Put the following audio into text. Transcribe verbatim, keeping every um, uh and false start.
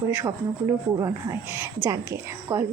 করে স্বপ্নগুলো পূরণ হয়। যাকগে।